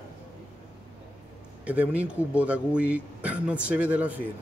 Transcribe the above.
Ed è un incubo da cui non si vede la fine.